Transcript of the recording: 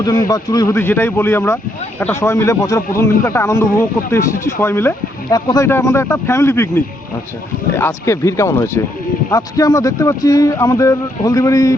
বা চুরি হতি যেটাই বলি আমরা, একটা সবাই মিলে বছরের প্রথম দিনটা একটা আনন্দ উপভোগ করতে এসেছি সবাই মিলে। এক কথা এটা আমাদের একটা ফ্যামিলি পিকনিক। আচ্ছা, আজকে ভিড় কেমন হয়েছে? আজকে আমরা দেখতে পাচ্ছি আমাদের হলদিবাড়ি।